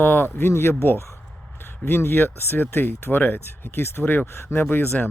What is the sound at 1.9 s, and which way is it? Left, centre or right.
Speech, left.